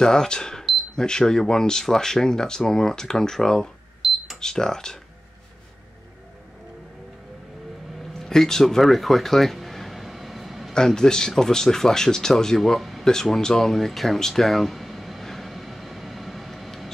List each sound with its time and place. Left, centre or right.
0.0 s speech: centre
4.0 s cash register: centre
4.4 s speech: centre
8.0 s a sound: centre
10.9 s speech: centre
13.0 s a sound: centre